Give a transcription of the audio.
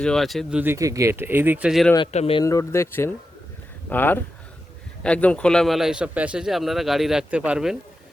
আছে, দুদিকে গেট। এই দিকটা যেরকম একটা মেন রোড দেখছেন, আর একদম খোলামেলা এইসব প্যাসেজে আপনারা গাড়ি রাখতে পারবেন।